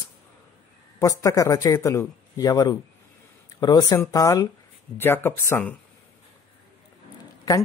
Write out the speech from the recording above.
పుస్తక రచయితలు ఎవరు? Rosenthal, Jacobson.